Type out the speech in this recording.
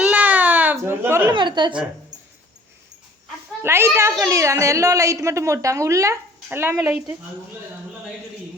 எல்லா பொருளும் எடுத்தாச்சு. லைட் ஆஃப் பண்ணிடு. அந்த எல்லோ லைட் மட்டும் போட்டாங்க. உள்ள எல்லாமே லைட்டு.